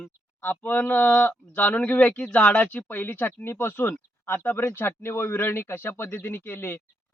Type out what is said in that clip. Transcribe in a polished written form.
आपण जाणून घेऊया की झाडाची पहिली छाटणीपासून आतापर्यंत छाटणी व विरळणी कशा पद्धतीने केली.